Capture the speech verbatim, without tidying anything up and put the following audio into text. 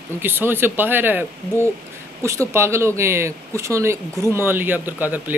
उनकी समझ से बाहर है। वो कुछ तो पागल हो गए हैं, कुछ ने गुरु मान लिया अब्दुल कादर।